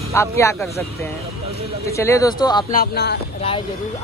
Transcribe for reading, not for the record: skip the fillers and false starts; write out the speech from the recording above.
आप क्या कर सकते हैं। तो चलिए दोस्तों, अपना अपना राय जरूर।